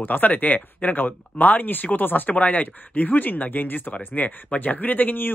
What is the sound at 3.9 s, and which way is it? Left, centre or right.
Speech, left.